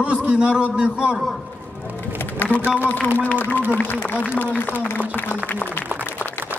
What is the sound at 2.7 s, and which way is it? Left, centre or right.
A man's voice, left.